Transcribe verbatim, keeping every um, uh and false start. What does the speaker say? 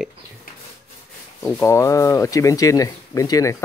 Cũng có ở trên bên trên này, bên trên này.